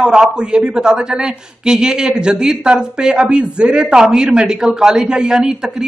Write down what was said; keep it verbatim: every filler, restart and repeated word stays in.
और आपको ये भी बताते चलें कि ये एक जदीद तर्ज पे अभी ज़ेर तामीर मेडिकल कॉलेज है, यानी तकरीबन।